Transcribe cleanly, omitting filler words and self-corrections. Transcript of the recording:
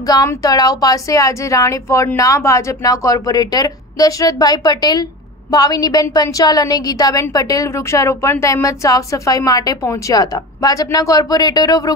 ગામ તળાવ પાસે આજે રાણીપ વોર્ડના ભાજપના કોર્પોરેટર દશરથભાઈ પટેલ, ભાવિનીબેન પંચાલ અને ગીતાબેન પટેલ વૃક્ષારોપણ તેમજ સાફ સફાઈ માટે પહોંચ્યા હતા. ભાજપના કોર્પોરેટરો.